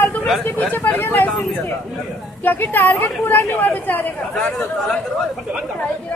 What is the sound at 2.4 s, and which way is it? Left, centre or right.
Speech, left.